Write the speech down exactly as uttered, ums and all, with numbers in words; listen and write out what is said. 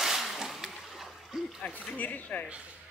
А что-то не решается.